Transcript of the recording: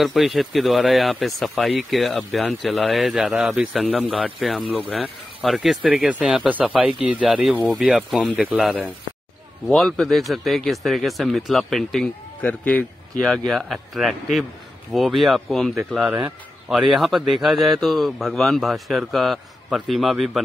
नगर परिषद के द्वारा यहाँ पे सफाई के अभियान चलाया जा रहा है। अभी संगम घाट पे हम लोग हैं और किस तरीके से यहाँ पे सफाई की जा रही है वो भी आपको हम दिखला रहे हैं। वॉल पे देख सकते हैं किस तरीके से मिथिला पेंटिंग करके किया गया अट्रैक्टिव, वो भी आपको हम दिखला रहे हैं। और यहाँ पर देखा जाए तो भगवान भास्कर का प्रतिमा भी बना।